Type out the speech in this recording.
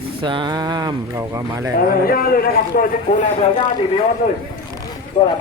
3เราก็มาแล้ว ย่าเลยนะครับตัวที่กูแลแบบย่าตีบิออนเลย ตัวละ